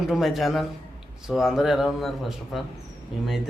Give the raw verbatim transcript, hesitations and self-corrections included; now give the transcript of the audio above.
To my channel. So అందరూ ఎలా ఉన్నారు? First of all మేమైతే.